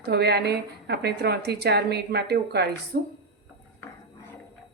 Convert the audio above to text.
તો હવે આને આપણે 3થી 4 મિનિટ માટે ઉકાળીશું.